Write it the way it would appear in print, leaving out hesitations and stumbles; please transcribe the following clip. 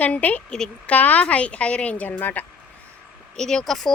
కంటే ఇది ఇంకా high high range అనమాట. ఇది ఒక.